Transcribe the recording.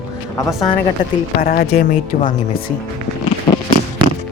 അവസാനഘട്ടത്തിൽ പരാജയമേറ്റുവാങ്ങി Messi.